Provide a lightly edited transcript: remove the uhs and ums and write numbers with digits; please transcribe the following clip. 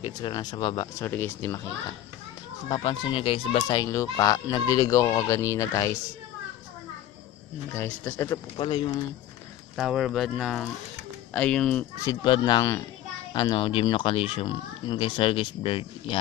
It's ko na sa baba. Sorry guys, di makita. Mapapansin nyo guys, basa yung lupa. Nagdilig ako kaganina guys. Guys, tas ito po pala yung flower bud ng, ay yung seed pod ng ano, Gymnocalycium. Yun guys, sorry guys, blurred. Yeah.